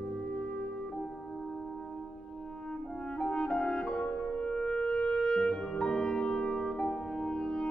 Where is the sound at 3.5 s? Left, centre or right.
Left.